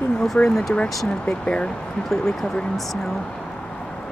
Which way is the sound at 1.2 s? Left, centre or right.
Left.